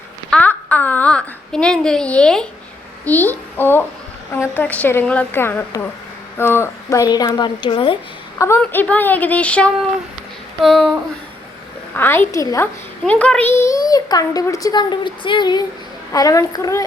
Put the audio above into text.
ആ ആ, പിന്നെ എന്ത് A E O അങ്ങനത്തെ അക്ഷരങ്ങളൊക്കെയാണ് കേട്ടോ വരയിടാൻ പറഞ്ഞിട്ടുള്ളത്. അപ്പം ഇപ്പം ഏകദേശം ആയിട്ടില്ല. ഇനി കുറേ കണ്ടുപിടിച്ച് കണ്ടുപിടിച്ച് ഒരു അരമണിക്കൂർ.